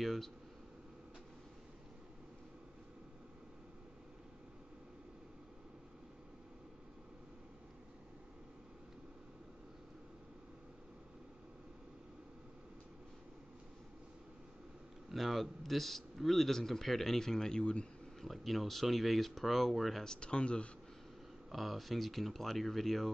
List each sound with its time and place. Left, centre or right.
0.0 s speech: centre
15.0 s a man's voice: centre
18.2 s speech: centre
20.1 s speech: centre
21.5 s speech: centre